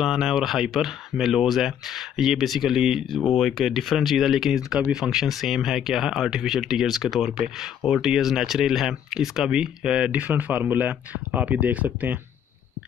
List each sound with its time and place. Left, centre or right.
0.0 s speech: centre
3.2 s speech: centre
10.2 s speech: right